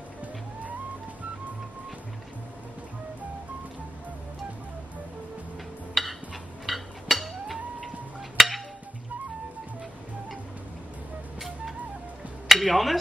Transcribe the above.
To be honest,